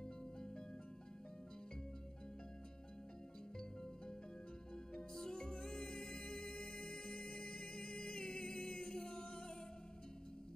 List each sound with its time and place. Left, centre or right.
5.1 s music: centre